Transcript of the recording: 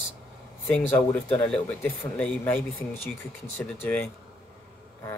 Things I would have done a little bit differently, maybe things you could consider doing.